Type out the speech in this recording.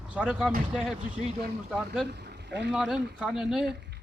Sarıkamış'ta hepsi şehit olmuşlardır. Onların kanını